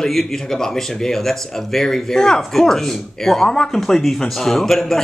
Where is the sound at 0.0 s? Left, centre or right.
Centre.